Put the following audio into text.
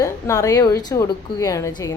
നിറയെ ഒഴിച്ചു കൊടുക്കുകയാണ് ചെയ്യുന്നത്.